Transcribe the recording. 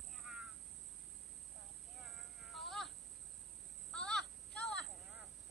好了，好了，够了。